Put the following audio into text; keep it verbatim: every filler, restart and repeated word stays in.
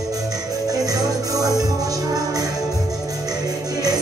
И все, что возможно.